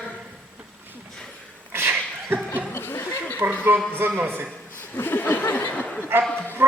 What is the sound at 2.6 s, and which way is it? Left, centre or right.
Laughter, left.